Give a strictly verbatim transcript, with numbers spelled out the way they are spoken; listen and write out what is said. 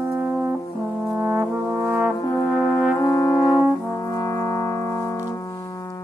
(no speech)